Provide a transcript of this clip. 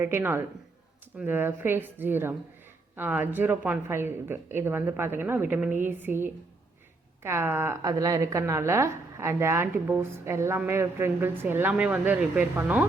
Retinal இந்த face serum 0.5. இது வந்து பார்த்திங்கன்னா vitamin E, C அதெல்லாம் இருக்கறனால அந்த ஆன்டிபோஸ் எல்லாமே, ரிங்கிள்ஸ் எல்லாமே வந்து ரிப்பேர் பண்ணும்.